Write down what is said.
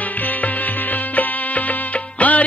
(no speech)